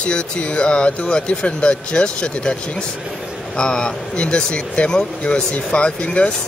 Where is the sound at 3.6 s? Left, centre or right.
Centre.